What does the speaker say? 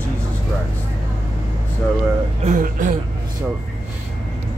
Jesus Christ. So.